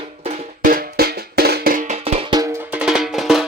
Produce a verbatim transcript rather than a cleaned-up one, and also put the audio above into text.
(no speech)